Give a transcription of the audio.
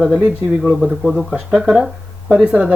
ಜೀವಿಗಳು ಬದುಕೋದು ಕಷ್ಟಕರ. ಪರಿಸರದ.